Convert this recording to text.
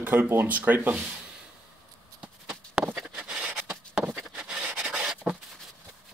Coborn scraper.